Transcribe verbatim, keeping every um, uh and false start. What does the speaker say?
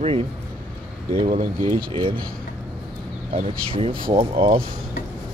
Green, they will engage in an extreme form of.